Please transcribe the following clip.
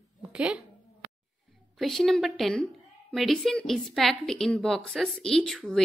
Okay. Question number 10. Medicine is packed in boxes each.